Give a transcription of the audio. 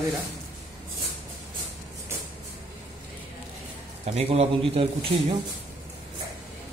También con la puntita del cuchillo.